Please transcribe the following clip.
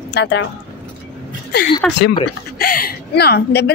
La trago. ¿Siempre? No, depende.